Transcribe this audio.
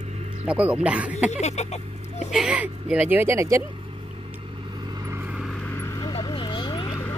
Đâu có rụng đâu. Vậy là chưa trái này chín. Em đụng nhẹ.